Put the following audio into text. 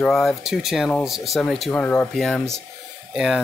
Drive, two channels, 7,200 RPMs, and